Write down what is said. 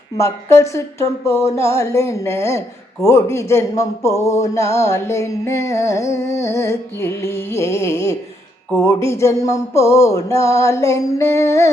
மக்கள் சுற்றம் போனால் என்ன, கோடி ஜென்மம் போனால் என்ன கிளியே, கோடி ஜென்மம் போனால் என்ன.